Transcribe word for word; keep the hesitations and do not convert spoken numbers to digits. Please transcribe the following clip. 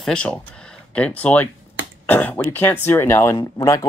Beneficial. Okay, so like what you can't see right now, and we're not going